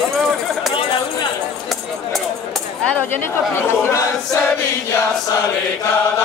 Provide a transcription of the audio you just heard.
Claro, yo necesito explicación. En Sevilla sale cada